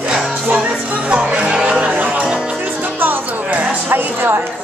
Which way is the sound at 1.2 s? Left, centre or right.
Right.